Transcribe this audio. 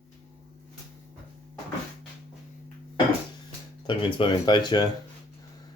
Tak więc pamiętajcie,